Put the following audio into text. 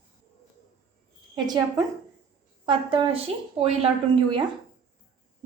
ह्याची आपण पातळ अशी पोळी लाटून घेऊया.